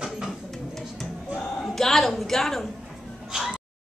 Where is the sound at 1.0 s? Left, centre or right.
Centre.